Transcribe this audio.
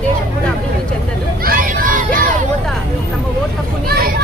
దేశం కూడా అభివృద్ధి చెందదు. ముఖ్యంగా యువత తమ ఓటు హక్కుని.